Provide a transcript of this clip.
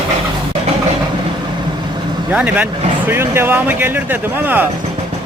Yani ben suyun devamı gelir dedim ama.